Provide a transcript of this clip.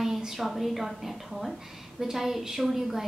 My strawberry.net haul, which I showed you guys.